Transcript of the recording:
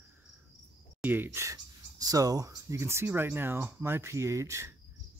pH. So you can see right now my pH.